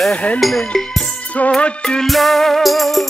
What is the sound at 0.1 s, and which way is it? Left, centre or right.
Speech, left.